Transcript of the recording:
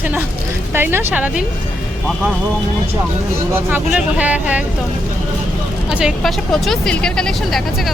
না, তাই না? সারাদিন পাখার হাওয়া মনে হচ্ছে আগুনের গোলা। আগুনের, হ্যাঁ হ্যাঁ একদম। আচ্ছা, এক পাশে প্রচুর সিল্কের কালেকশন দেখাচ্ছে।